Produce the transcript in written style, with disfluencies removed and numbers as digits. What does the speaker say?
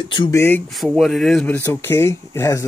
Too big for what it is, but it's okay. It has